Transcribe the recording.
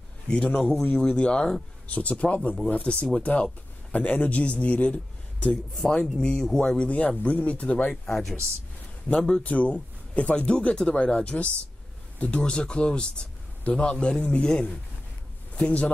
You don't know who you really are, so it's a problem. We're going to have to see what to help. An energy is needed to find me who I really am, bring me to the right address. Number two, if I do get to the right address, the doors are closed. They're not letting me in. Things are